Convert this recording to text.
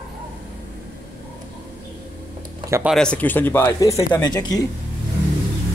Que aparece aqui o standby perfeitamente aqui.